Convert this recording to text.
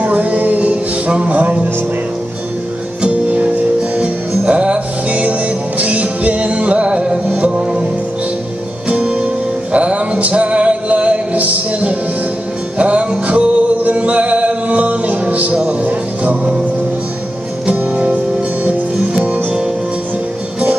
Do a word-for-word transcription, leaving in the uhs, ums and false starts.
Away from home, I feel it deep in my bones. I'm tired like a sinner, I'm cold and my money's all gone.